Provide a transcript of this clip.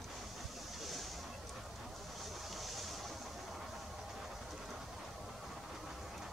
(no speech)